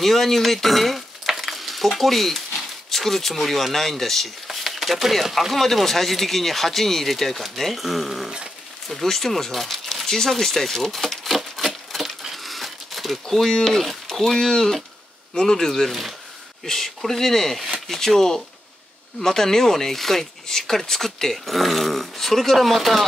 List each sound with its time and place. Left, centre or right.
0.0 s speech: centre
4.5 s a sound: centre
5.5 s speech: centre
8.8 s speech: centre
12.2 s crumpling: centre
15.3 s speech: centre
15.9 s speech: centre
16.6 s speech: centre